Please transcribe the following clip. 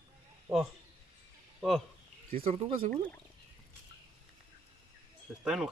Oh, oh. ¿Sí es tortuga seguro? Se está enojando.